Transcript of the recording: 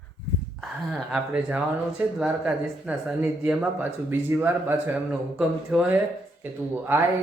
હા, આપણે જવાનું છે દ્વારકાધીશના સાનિધ્યમાં પાછું બીજી વાર. પાછો એમનો હુકમ થયો છે કે તું આય.